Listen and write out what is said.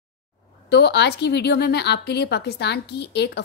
तो आज की वीडियो में मैं आपके लिए पाकिस्तान की एक।